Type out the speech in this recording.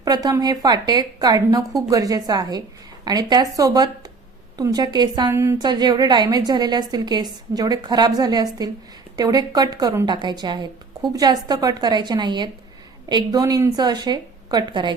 प्रथम हे फाटे काढणं खूप गरजेचं आहे आणि त्याचसोबत तुमच्या केसांचं जेवढे डॅमेज झालेले असतील, केस जेवढे खराब झाले असतील तेवढे कट करून टाकायचे आहेत. खूप जास्त कट करायचे नाही आहेत, 1-2 इंच असे कट करायचे.